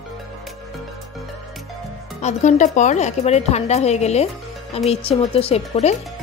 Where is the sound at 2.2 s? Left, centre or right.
Centre.